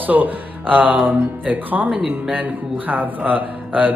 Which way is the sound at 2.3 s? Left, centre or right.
Right.